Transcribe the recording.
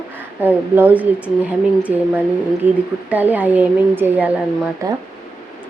బ్లౌజులు ఇచ్చింది హెమ్మింగ్ చేయమని. ఇంక ఇది కుట్టాలి, ఆ హెమ్మింగ్ చేయాలన్నమాట.